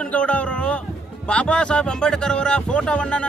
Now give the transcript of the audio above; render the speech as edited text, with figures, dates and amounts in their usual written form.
ಗೌಡ ಅವರು ಬಾಬಾ ಸಾಹೇಬ್ ಅಂಬೇಡ್ಕರ್ ಅವರ ಫೋಟೋವನ್ನು.